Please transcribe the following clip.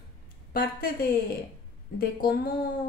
Parte de cómo